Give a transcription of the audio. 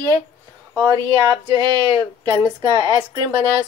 है। और ये आप जो है कैनवस का आइसक्रीम बनाए।